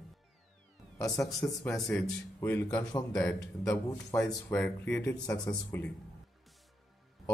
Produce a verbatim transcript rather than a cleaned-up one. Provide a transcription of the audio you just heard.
A success message will confirm that the boot files were created successfully.